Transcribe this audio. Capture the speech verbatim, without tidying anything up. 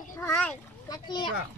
Hi.